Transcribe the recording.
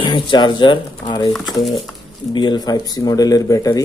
Charger, আর এই BL5C মডেলের battery.